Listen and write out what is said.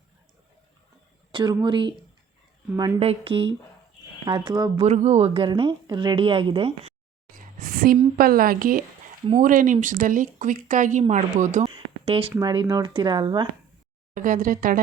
ಚುರುಮುರಿ, ಮಂಡಕ್ಕಿ ಅಥವಾ ಬುರುಗು ಒಗ್ಗರಣೆ ರೆಡಿಯಾಗಿದೆ. ಸಿಂಪಲ್ಲಾಗಿ 3 ನಿಮಿಷದಲ್ಲಿ ಕ್ವಿಕ್ಕಾಗಿ ಮಾಡ್ಬೋದು. ಟೇಸ್ಟ್ ಮಾಡಿ ನೋಡ್ತೀರಾ ಅಲ್ವಾ? ಹಾಗಾದರೆ ತಡ.